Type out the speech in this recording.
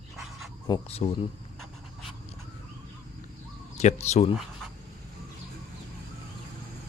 60 70